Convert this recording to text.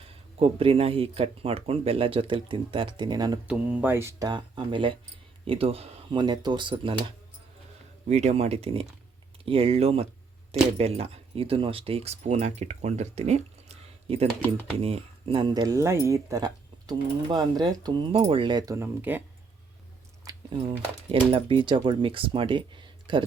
ಕೊಬ್ಬರಿನ ಹೀಗೆ ಕಟ್ ಮಾಡ್ಕೊಂಡು ಬೆಲ್ಲ ಜೊತೇಲಿ ತಿಂತಾ ಇರ್ತೀನಿ, ನನಗೆ ತುಂಬ ಇಷ್ಟ. ಆಮೇಲೆ ಇದು ಮೊನ್ನೆ ತೋರಿಸಿದ್ನಲ್ಲ, ವೀಡಿಯೋ ಮಾಡಿದ್ದೀನಿ, ಎಳ್ಳು ಮತ್ತು ಬೆಲ್ಲ, ಇದನ್ನು ಅಷ್ಟೇ ಈಗ ಸ್ಪೂನ್ ಹಾಕಿ ಇಟ್ಕೊಂಡಿರ್ತೀನಿ, ಇದನ್ನು ತಿಂತೀನಿ. ನಂದೆಲ್ಲ ಈ ಥರ ತುಂಬ ಅಂದರೆ ತುಂಬ ಒಳ್ಳೆಯದು ನಮಗೆ. ಎಲ್ಲ ಬೀಜಗಳು ಮಿಕ್ಸ್ ಮಾಡಿ.